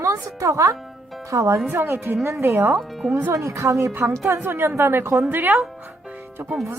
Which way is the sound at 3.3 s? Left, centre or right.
Right.